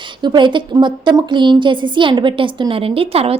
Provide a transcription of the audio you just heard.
ఇప్పుడైతే మొత్తం క్లీన్ చేసేసి ఎండబెట్టేస్తున్నారండి. తర్వాత.